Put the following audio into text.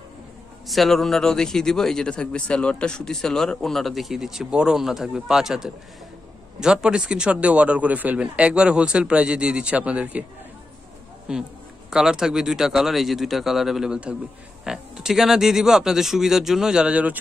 সালোয়ার ওড়নাটাও দেখিয়ে দিব। এই যেটা থাকবে সালোয়ারটা, সুতি সালোয়ার, ওড়নাটা দেখিয়ে দিচ্ছি, বড় ওড়না থাকবে 5 হাতের। ঝটপট স্ক্রিনশট দিয়ে অর্ডার করে ফেলবেন, একবারে হোলসেল প্রাইজে দিয়ে দিচ্ছি আপনাদেরকে। কালার থাকবে দুইটা কালার, এই যে দুইটা কালার অ্যাভেলেবেল থাকবে। হ্যাঁ, তো ঠিকানা দিয়ে দিব আপনাদের সুবিধার জন্য, যারা যারা।